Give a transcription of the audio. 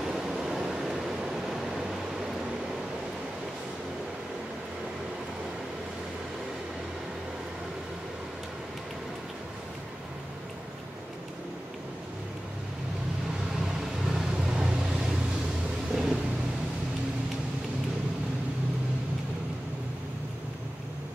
(no speech)